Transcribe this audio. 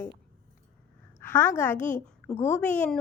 ಹಾಗಾಗಿ ಗೂಬೆಯನ್ನು.